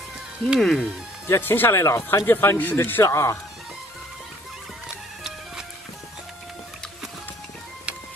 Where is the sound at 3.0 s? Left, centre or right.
Left.